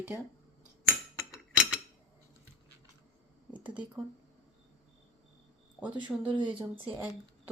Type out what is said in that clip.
এটা এই তো দেখুন কত সুন্দর হয়ে জমছে একদম।